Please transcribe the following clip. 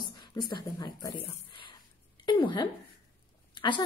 نستخدم هاي الطريقة. المهم عشان.